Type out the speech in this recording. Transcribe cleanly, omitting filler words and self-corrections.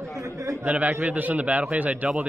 Then I've activated this in the battle phase. I double the